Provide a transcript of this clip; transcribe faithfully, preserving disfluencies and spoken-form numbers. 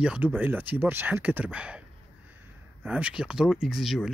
ياخذوا بعين الاعتبار شحال كتربح، علاش كيقدروا exiger.